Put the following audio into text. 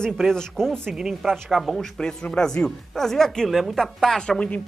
Empresas conseguirem praticar bons preços no Brasil. O Brasil é aquilo, né? Muita taxa, muito